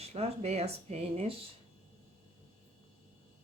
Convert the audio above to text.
Beyaz peynir.